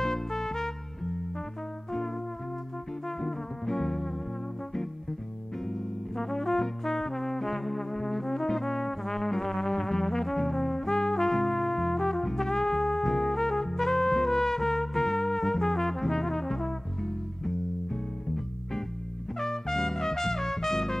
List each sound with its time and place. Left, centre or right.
0.0 s trumpet: centre
3.1 s music: centre
5.7 s brass instrument: centre
18.3 s music: centre
19.4 s trumpet: centre